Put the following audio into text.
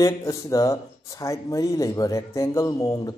ꯔꯦꯛ ꯑꯁꯤꯗ ꯁꯥꯏꯠ ꯃꯔꯤ ꯂꯩꯕ ꯔꯦꯛꯇꯦꯡꯒꯜ ꯃꯑꯣꯡꯗ꯫